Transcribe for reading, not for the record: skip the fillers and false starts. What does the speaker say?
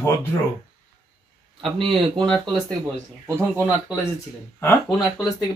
ভদ্র। আপনি কোন আর্ট কলেজ থেকে পড়েছিলেন? প্রথম কোন আর্ট কলেজে ছিলেন? হ্যাঁ? কোন আর্ট কলেজ থেকে?